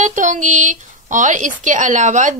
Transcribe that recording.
होंगी। और इसके अलावा।